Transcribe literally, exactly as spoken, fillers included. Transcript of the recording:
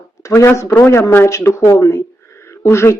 Твоя зброя – меч духовний. У житті.